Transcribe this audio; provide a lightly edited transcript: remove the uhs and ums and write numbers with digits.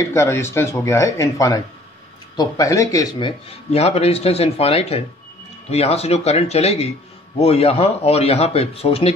का रेजिस्टेंस हो गया है इनफाइनाइट। तो पहले केस में यहाँ पर रेजिस्टेंस इनफाइनाइट है, तो यहाँ से जो करंट चलेगी वो यहाँ और यहाँ पे, सोचने।